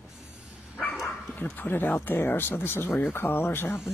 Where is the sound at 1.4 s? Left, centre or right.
Left.